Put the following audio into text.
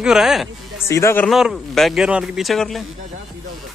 क्यों रहा है? सीधा करना और बैक गियर मार के पीछे कर ले।